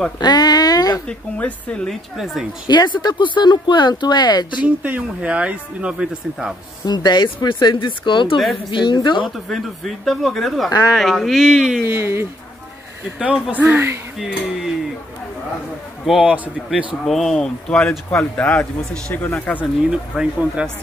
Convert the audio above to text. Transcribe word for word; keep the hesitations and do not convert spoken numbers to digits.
Aqui é. E já fica um excelente presente. E essa tá custando quanto, Ed? trinta e um reais e noventa centavos. Um dez por cento de desconto, um dez por cento vindo. De desconto vendo o vídeo da Vlogueira do Lar. Aí. Claro. Então você Ai. que gosta de preço bom, toalha de qualidade, você chega na Casa Nino, vai encontrar sim.